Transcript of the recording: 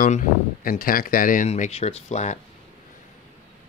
And tack that in, make sure it's flat.